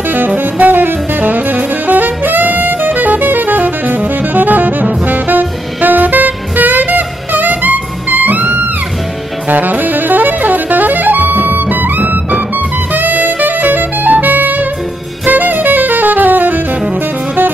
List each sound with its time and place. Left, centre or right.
0.4 s saxophone: right
9.5 s saxophone: right
12.9 s saxophone: right